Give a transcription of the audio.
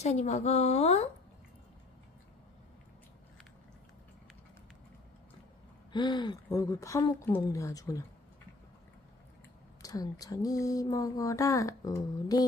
천천히 먹어. 얼굴 파먹고 먹네 아주 그냥. 천천히 먹어라 우리.